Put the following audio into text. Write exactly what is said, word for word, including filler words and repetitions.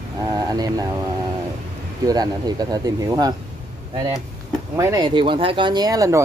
À, anh em nào chưa rành thì có thể tìm hiểu ha. Đây nè, máy này thì Quang Thái có nhé lên rồi.